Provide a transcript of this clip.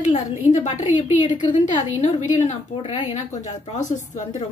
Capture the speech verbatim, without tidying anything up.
இருந்து இந்த பட்டர் எப்படி எடுக்கிறதுன்ட்டு அது இன்னொரு வீடியோவில் நான் போடுறேன். ஏன்னா கொஞ்சம் அது ப்ராசஸ் வந்து ரொம்ப.